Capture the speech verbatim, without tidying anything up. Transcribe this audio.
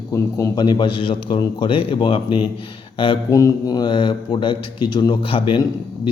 কোন কোম্পানি বাজারজাতকরণ করে এবং আপনি কোন প্রোডাক্ট কী জন্য খাবেন।